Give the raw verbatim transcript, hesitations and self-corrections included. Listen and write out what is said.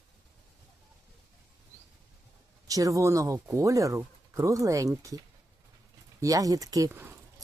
Червоного кольору, кругленькі. Ягідки.